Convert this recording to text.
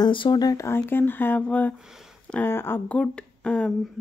so that I can have a good